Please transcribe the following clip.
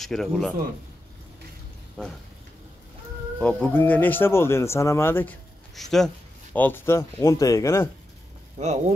Kerak ular. Tursun. Hop, bugunga nechta bo'ldi endi sanamadik? 3 ta, 6 ta, 10 ta ekan, a? Ha, 10.